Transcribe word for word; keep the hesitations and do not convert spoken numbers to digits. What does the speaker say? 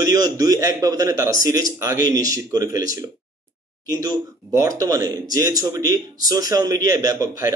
যদিও দুই এক ব্যবধানে তারা সিরিজ আগেই নিশ্চিত করে ফেলেছিল। কিন্তু বর্তমানে যে ছবিটি সোশ্যাল মিডিয়ায় ব্যাপক ভাইরাল।